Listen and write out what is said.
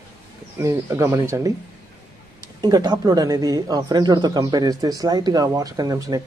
గమనించండి. ఇంకా top load అనేది ఫ్రంట్ లోడ్తో కంపేర్ చేస్తే స్లైట్గా వాటర్ కన్జంప్షన్.